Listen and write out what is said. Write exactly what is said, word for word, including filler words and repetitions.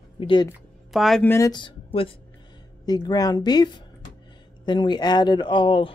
We did five minutes with the ground beef. Then we added all